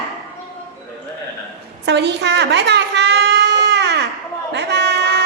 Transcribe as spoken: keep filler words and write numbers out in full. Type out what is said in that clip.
สวัสดีค่ะ บ๊ายบายค่ะ บ๊ายบาย。